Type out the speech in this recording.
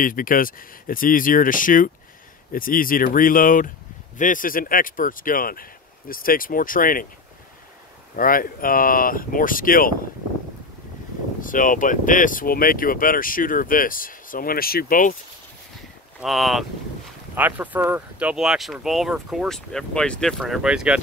Because it's easier to shoot, it's easy to reload. This is an expert's gun. This takes more training, all right, more skill. So, but this will make you a better shooter of this. So I'm going to shoot both. I prefer double action revolver, of course. Everybody's different. Everybody's got